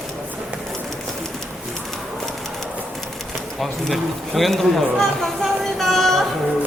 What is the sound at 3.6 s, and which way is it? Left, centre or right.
Speech, centre.